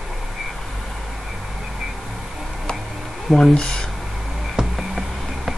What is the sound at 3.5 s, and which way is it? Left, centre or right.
Speech, centre.